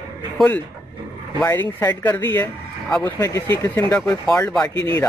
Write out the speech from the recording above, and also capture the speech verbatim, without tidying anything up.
Full wiring set कर दी है, अब उसमें किसी किस्म का कोई फॉल्ट बाकी नहीं रहा।